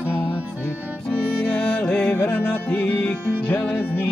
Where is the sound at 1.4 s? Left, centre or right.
Left.